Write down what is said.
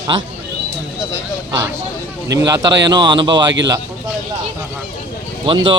ಹಾಂ ಹಾಂ, ನಿಮ್ಗೆ ಆ ಥರ ಏನೋ ಅನುಭವ ಆಗಿಲ್ಲ. ಒಂದು.